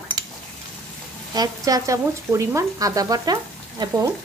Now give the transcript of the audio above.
1 চা চামচ পরিমাণ আদা বাটা এবং